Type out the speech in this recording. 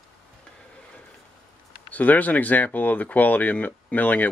So there's an example of the quality of milling at